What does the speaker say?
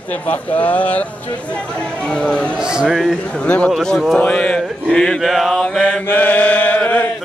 Bakar. Svi Nema tu tvoje idealne mere.